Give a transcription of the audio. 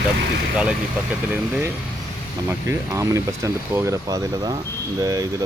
WTC college பக்கத்துலேருந்து நமக்கு omni bus stand போகிற பாதையில் தான் இந்த இதில்.